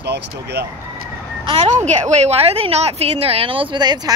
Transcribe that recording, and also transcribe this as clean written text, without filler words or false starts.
Dogs still get out. I don't get, wait, why are they not feeding their animals, but they have time?